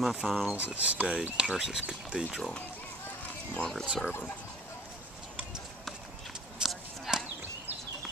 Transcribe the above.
Semifinals at state versus Cathedral. Margaret serving.